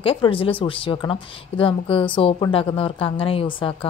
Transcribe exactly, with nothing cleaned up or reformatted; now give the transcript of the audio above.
ഫ്രിഡ്ജിൽ സൂക്ഷിച്ച് വെക്കണം. ഇത് നമുക്ക് സോപ്പ് ഉണ്ടാക്കുന്നവർക്ക് അങ്ങനെ യൂസാക്കാം.